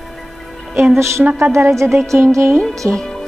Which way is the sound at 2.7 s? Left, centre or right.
Right.